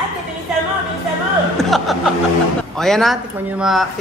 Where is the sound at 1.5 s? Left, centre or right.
Centre.